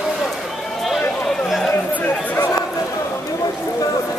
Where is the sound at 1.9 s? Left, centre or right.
Left.